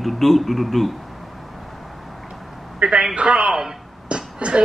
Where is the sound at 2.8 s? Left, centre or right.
Right.